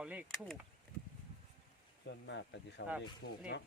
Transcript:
เลขธูป ส่วนมากก็สิเข้าเลขธูปเนาะ